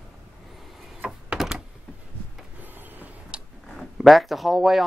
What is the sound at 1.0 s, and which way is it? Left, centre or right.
Door, centre.